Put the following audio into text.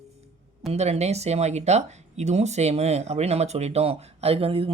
இந்த ரெண்டையும் சேம் ஆக்கிட்டா இதுவும் சேமு அப்படின்னு நம்ம சொல்லிட்டோம். அதுக்கு வந்து இதுக்கு.